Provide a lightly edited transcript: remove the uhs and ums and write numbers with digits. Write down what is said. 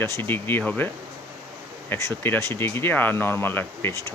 Degree হবে, 183 degree, আর normal এক paste.